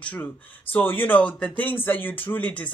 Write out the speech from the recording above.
True. So, you know, the things that you truly desire.